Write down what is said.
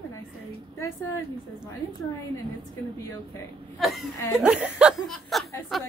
And I say, Dessa, and he says, my name's Ryan, and it's gonna be okay. And I said,